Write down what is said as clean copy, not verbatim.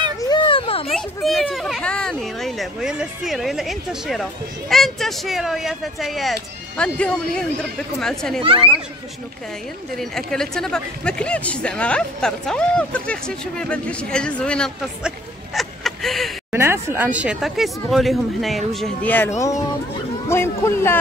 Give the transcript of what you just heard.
يا ماما شوفوا بناتي فرحانين غيلعبوا. يلا سيروا، يلا انتشروا انتشروا يا فتيات. غنديهم لهيه نضرب بكم عاوتاني دوره نشوفوا شنو كاين. دايرين أكلات، أنا ما كليتش زعما غير فطرت. فطرت أختي، نشوف الا بانت لي شي حاجة زوينة نقص. بنات الأنشطة كيصبغوا ليهم هنايا الوجه ديالهم. المهم كل.